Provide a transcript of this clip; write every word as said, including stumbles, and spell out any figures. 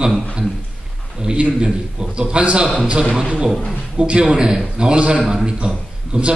한 어, 이런 면이 있고, 또 판사, 검사 그만두고 국회의원에 나오는 사람이 많으니까 검사.